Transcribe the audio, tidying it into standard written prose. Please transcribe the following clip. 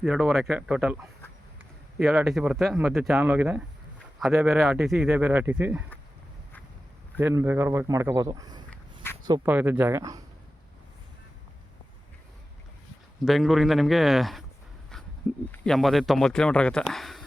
2.5 ಎಕರೆ total. ಎರಡು RTC ಬರುತ್ತೆ. ಮಧ್ಯೆ ಚಾನಲ್ ಹೋಗಿದೆ. ಅದೇ ಬೇರೆ RTC, ಇದೇ ಬೇರೆ RTC. ಏನು ಬೇಕಾದ್ರೂ ಬೇಕು ಮಾಡ್ಕೋಬೋದು. ಸೂಪರ್ ಆಗೈತೆ ಜಾಗ. ಬೆಂಗಳೂರಿಂದ ನಿಮಗೆ 85-90 ಕಿಲೋಮೀಟ್ರ್ ಆಗುತ್ತೆ.